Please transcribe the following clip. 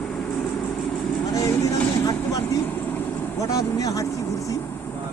মানে এগুলি আমি হাঁটতে পারছি, গোটা দুনিয়া হাঁটছি ঘুরছি।